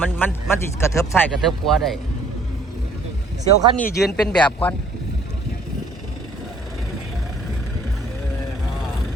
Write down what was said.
มันสิกระเทิบซ้ายกระเทิบขวาได้ เสี่ยวคันนี้ยืนเป็นแบบก่อน